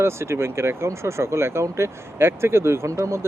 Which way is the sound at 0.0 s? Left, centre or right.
Right.